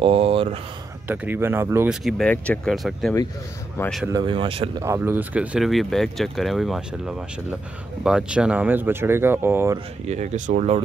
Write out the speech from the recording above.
और तकरीबन आप लोग इसकी बैक चेक कर सकते हैं भाई, माशाल्लाह भाई माशाल्लाह। आप लोग इसके सिर्फ ये बैक चेक करें भाई, माशाल्लाह माशाल्लाह। बादशाह नाम है इस बछड़े का और ये है कि सोल्ड आउट।